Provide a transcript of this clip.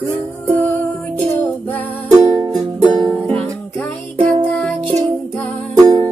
Ku coba merangkai kata cinta.